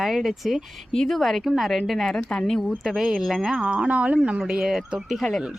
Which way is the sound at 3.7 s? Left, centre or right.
Right.